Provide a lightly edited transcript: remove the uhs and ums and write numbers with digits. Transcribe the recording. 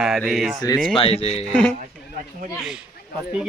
दिसलीच पाहिजे. पप्पी.